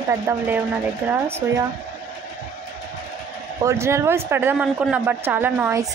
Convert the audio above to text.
పెద్దవి లేవు నా దగ్గర. So yeah, original voice పెడదాం అనుకున్నా, బట్ చాలా నాయిస్.